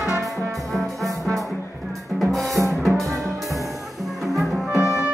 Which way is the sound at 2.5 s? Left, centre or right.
Right.